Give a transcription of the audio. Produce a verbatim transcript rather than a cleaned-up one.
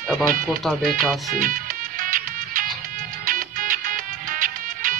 About Kota Bekasi.